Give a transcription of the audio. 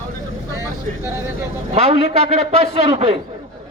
माऊली काकडे 500 रुपये.